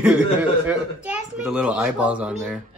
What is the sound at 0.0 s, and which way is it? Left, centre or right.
Speech, centre.